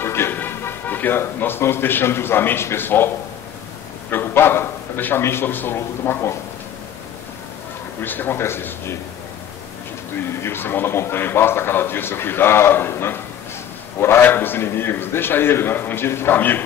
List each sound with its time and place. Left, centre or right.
0.0 s a man's voice: left
8.0 s a man's voice: left
10.2 s a man's voice: left